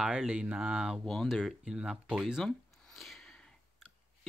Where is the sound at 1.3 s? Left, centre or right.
Centre.